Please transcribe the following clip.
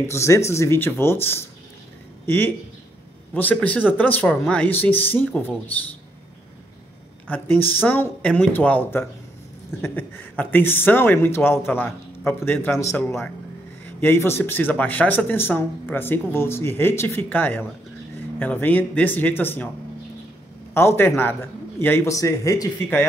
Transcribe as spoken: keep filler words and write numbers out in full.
duzentos e vinte volts e você precisa transformar isso em cinco volts. A tensão é muito alta. A tensão é muito alta lá para poder entrar no celular. E aí você precisa baixar essa tensão para cinco volts e retificar ela. Ela vem desse jeito assim, ó, alternada. E aí você retifica ela.